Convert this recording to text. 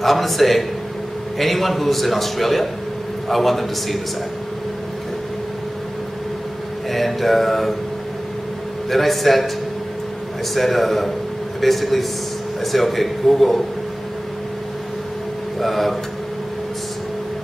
I'm going to say anyone who's in Australia, I want them to see this ad. Okay. And then I say, okay, Google.